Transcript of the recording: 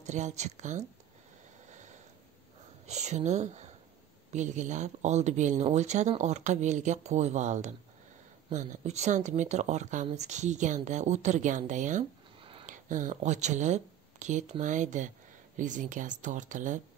Material chiqqan. Shuni belgilab, oldi belni o'lchadim, orqa belga qo'yib oldim. Mana 3 santimetr orqamiz kiyganda, o'tirganda ham ochilib ketmaydi, rezinkasi tortilib.